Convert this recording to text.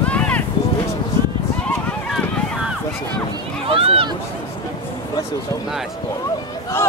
Nice ball.